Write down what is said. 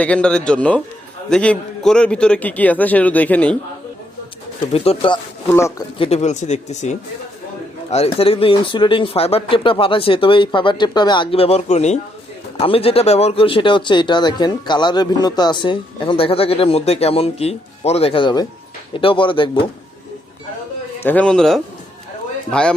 সেকেন্ডারির জন্য। দেখি কোরের ভিতরে কি কি আছে সেটা দেখে নিই। তো ভিতরটা খোলা কেটে ফেলছি, দেখতেছি। আর সেটা কিন্তু ইনসুলেটিং ফাইবার টেপটা পাঠাইছে, তবে এই ফাইবার টেপটা আমি আগে ব্যবহার করিনি। আমি যেটা ব্যবহার করি সেটা হচ্ছে এটা। দেখেন কালারের ভিন্নতা আছে। এখন দেখা যাক এটার মধ্যে কেমন কি, পরে দেখা যাবে, এটাও পরে দেখব। দেখেন বন্ধুরা, ভাই।